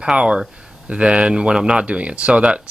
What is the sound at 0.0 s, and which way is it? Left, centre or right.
Speech, right.